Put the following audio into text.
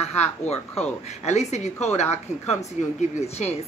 hot or cold. At least if you're cold, I can come to you and give you a chance.